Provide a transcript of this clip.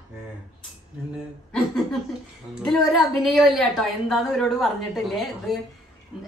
ഇതിലൊരു അഭിനയം ഇല്ല കേട്ടോ. എന്താന്ന് ഇവരോട് പറഞ്ഞിട്ടില്ലേ ഇത്.